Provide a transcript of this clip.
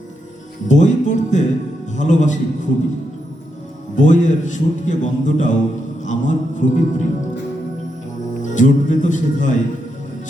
বই পড়তে ভালোবাসি খুবই, বইয়ের শুটকে গন্ধটাও আমার খুবই প্রিয়। জুটবে তো সেথায়।